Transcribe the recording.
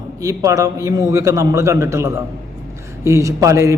ഈ പടം, ഈ മൂവിയൊക്കെ നമ്മൾ കണ്ടിട്ടുള്ളതാണ്. ഈ പാലേരി.